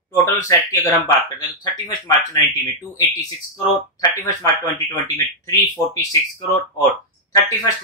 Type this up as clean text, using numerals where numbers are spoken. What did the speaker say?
Total set की अगर हम बात करते हैं तो 31 मार्च 19 में 286 करोड़, 31 मार्च 2020 में 346 करोड़ और 31।